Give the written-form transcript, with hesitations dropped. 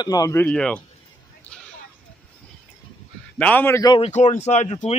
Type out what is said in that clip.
On video. Now I'm going to go record inside your police.